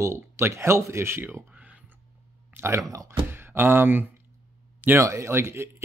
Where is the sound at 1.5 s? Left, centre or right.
Centre.